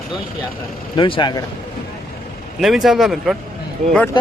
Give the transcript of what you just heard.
211. 211. नवीन चालू झालं plot? Plot.